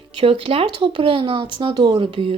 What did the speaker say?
Kökler toprağın altına doğru büyür.